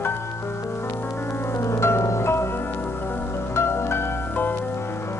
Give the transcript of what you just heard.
(no speech)